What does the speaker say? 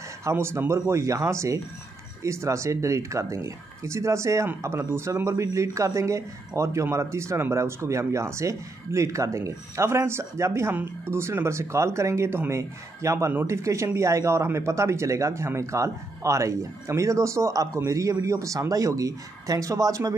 हम उस नंबर को यहाँ से इस तरह से डिलीट कर देंगे। इसी तरह से हम अपना दूसरा नंबर भी डिलीट कर देंगे और जो हमारा तीसरा नंबर है उसको भी हम यहाँ से डिलीट कर देंगे। अब फ्रेंड्स, जब भी हम दूसरे नंबर से कॉल करेंगे तो हमें यहाँ पर नोटिफिकेशन भी आएगा और हमें पता भी चलेगा कि हमें कॉल आ रही है। उम्मीद है दोस्तों आपको मेरी ये वीडियो पसंद आई होगी। Thanks for watch my.